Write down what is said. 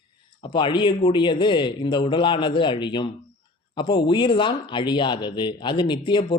அப்போ அழியக்கூடியது இந்த உடலானது அழியும். அப்போ உயிர் தான் அழியாதது, அது நித்திய.